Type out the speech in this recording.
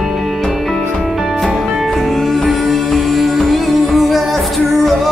Ooh, after